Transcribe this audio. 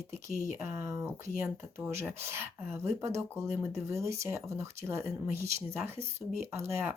Такий у клієнта теж випадок, коли ми дивилися, вона хотіла магічний захист собі, але